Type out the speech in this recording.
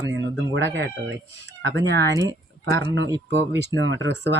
ഇതും കൂടെ കേട്ടോളേ. അപ്പം ഞാൻ പറഞ്ഞു, ഇപ്പോൾ വിഷ്ണു ഡ്രസ്സ്.